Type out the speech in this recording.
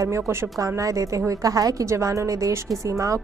कर्मियों को शुभकामनाएं देते हुए कहा है कि जवानों ने देश की सीमाओं।